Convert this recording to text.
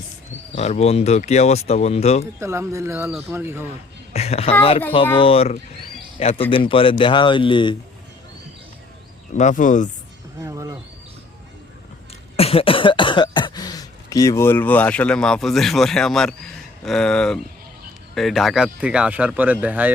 আমার বন্ধু, কি অবস্থা বন্ধু? এই তো আলহামদুলিল্লাহ ভালো, তোমার কি খবর? আমার খবর এতদিন পরে দেখা হইলি মাহফুজ। হ্যাঁ বলো। কি বলবো, আসলে মাহফুজের পরে আমার এই ঢাকার থেকে আসার পরে দেখাই।